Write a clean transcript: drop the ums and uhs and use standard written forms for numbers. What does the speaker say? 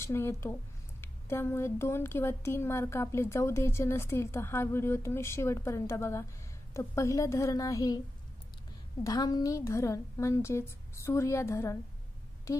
येतो, त्यामुळे 2 किंवा 3 मार्क आपले जाऊ द्यायचे नसतील तर हा व्हिडिओ तुम्ही शेवटपर्यंत बघा. तर पहिलं धरण आहे धामणी धरण म्हणजेच सूर्या धरण. ठीक.